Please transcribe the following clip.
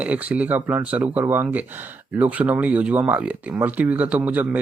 એક silica plant શરૂ કરવા અંગે લોક સુનાવણી યોજવામાં આવી હતી. મળતી વિગતો મુજબ,